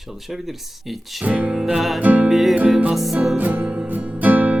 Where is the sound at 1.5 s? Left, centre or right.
Centre.